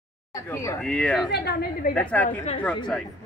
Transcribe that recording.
Up here. Yeah. Suzette don't need to be that close, That's how I keep the truck safe.